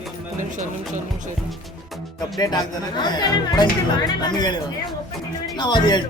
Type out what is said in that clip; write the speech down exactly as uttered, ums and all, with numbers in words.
ನಿಮಿಷ ನಿಮಿಷ ನಿಮಿಷ. ಅಪ್ಡೇಟ್ ಆಗ್ದಾನೆ ಕೊಡಂಗಿಲ್ಲ ನಮಗೆ ಹೇಳಿರೋದು. ನಾವು ಅದು ಹೇಳ್ತೀವಿ.